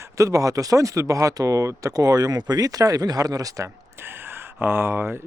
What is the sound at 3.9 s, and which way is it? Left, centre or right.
Speech, right.